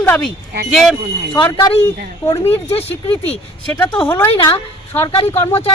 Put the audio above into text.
দাবি যে সরকারি কর্মীর যে স্বীকৃতি সেটা তো হলোই না, সরকারি কর্মচারী।